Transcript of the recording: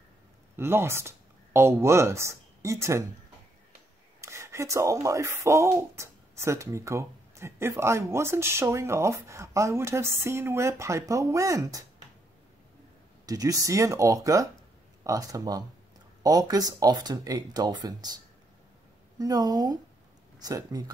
Lost, or worse, eaten. "It's all my fault," said Meeko. "If I wasn't showing off, I would have seen where Piper went." "Did you see an orca?" asked her mom. Orcas often ate dolphins. "No," said Meeko.